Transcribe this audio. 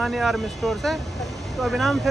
Army store से। तो अभी ना हम फिर।